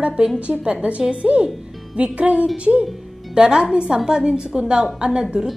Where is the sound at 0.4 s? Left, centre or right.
Right.